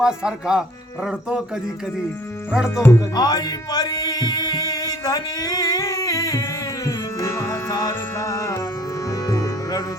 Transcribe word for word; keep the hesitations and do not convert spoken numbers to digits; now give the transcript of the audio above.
सारखा रडतो कधी कधी, रडतो कधी. आई परी धनी भीमासारखा. रडतो.